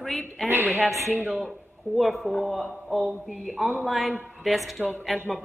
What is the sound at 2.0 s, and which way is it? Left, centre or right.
A woman's voice, centre.